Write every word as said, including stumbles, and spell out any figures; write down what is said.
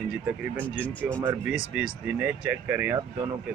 जी तकरीबन जिनकी उम्र बीस बीस दिन है। चेक करें आप दोनों के।